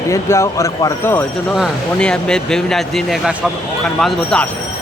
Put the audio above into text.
BNP ওরা করে তো, এই জন্য উনি বিভিন্ন দিন এগুলা সব ওখানে মাঝে মধ্যে আসে।